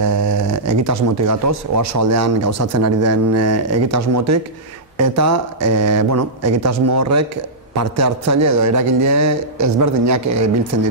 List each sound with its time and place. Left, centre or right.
0.0 s speech: right